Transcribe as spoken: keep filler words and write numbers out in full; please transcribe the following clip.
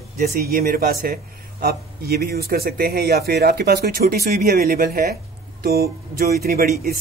जैसे ये मेरे पास है, आप ये भी यूज़ कर सकते हैं, या फिर आपके पास कोई छोटी सुई भी अवेलेबल है तो जो इतनी बड़ी इस।